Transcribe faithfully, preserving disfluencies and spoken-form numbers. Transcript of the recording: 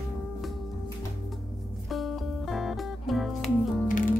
잘 먹겠습니다.